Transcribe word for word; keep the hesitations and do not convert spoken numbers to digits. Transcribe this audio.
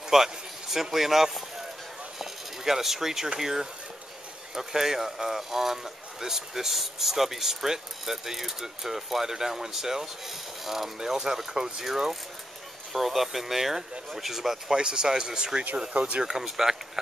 But simply enough, we got a screecher here, okay, uh, uh, on this, this stubby sprit that they use to, to fly their downwind sails. Um, they also have a code zero furled up in there, which is about twice the size of the screecher. The code zero comes back.